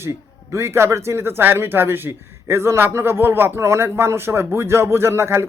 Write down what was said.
2 কাপের চিনিতে চায়ের মিঠা বেশি। এই জন্য আপনাকে বলবো, আপনারা অনেক মানুষ সবাই বুঝাও বুঝেন না, খালি।